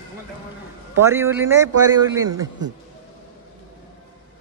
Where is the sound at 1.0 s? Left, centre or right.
Centre.